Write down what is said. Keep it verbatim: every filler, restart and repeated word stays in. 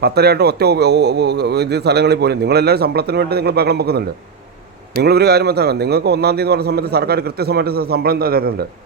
പത്തരയായിട്ട് ഒറ്റ ഇത് സ്ഥലങ്ങളിൽ പോലും നിങ്ങളെല്ലാവരും ശമ്പളത്തിന് വേണ്ടി നിങ്ങൾ ബഹളം വെക്കുന്നുണ്ട്. നിങ്ങളൊരു കാര്യം മനസ്സിലാക്കണം, നിങ്ങൾക്ക് ഒന്നാം തീയതി എന്ന് പറഞ്ഞ സമയത്ത് സർക്കാർ കൃത്യസമയത്ത് ശമ്പളം തരുന്നുണ്ട്.